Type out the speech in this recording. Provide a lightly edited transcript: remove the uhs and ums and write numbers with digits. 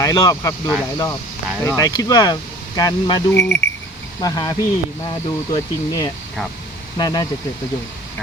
ลายรอบครับดูหลายรอบ หลายรอบ แต่คิดว่าการมาดู มาหาพี่มาดูตัวจริงเนี่ย ครับ น่าจะเกิดประโยชน์